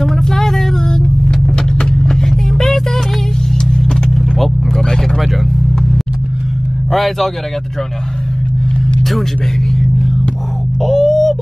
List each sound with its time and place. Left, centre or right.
0.0 s vehicle: centre; by 2.0 s left
2.0 s music: centre
3.5 s vehicle: left
4.1 s vehicle: centre
4.7 s vehicle: left
6.9 s a man's voice: centre
10.8 s a sound: centre